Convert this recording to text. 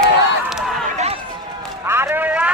अरे.